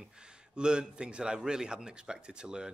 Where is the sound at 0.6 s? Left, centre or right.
Right.